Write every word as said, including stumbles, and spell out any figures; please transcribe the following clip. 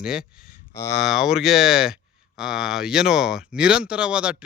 ಅವ್ರಿಗೆ ಏನು ನಿರಂತರವಾದ.